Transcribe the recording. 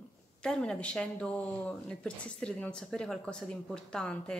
Termina dicendo: nel persistere di non sapere qualcosa di importante.